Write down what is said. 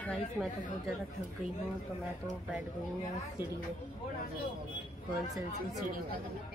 Guys मैं तो बहुत ज़्यादा थक गई हूँ, तो मैं तो बैठ गई हूँ यहाँ सीढ़ी में, गर्ल्स की सीढ़ी पे।